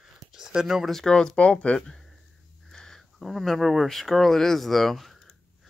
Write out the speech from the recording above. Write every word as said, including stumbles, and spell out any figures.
Just heading over to Scarlett's ball pit. I don't remember where Scarlett is, though.